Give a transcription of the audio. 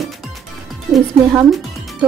इसमें हम